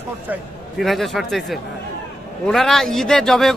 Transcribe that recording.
3000 short চাইছেন। ওনারা ঈদে জবে।